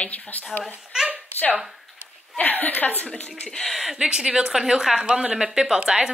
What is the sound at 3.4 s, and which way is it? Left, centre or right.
Speech, centre.